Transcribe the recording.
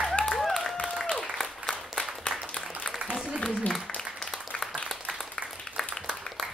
Спасибо, друзья.